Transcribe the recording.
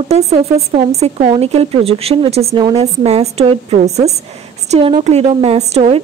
Outer surface forms a conical projection which is known as mastoid process. Sternocleidomastoid.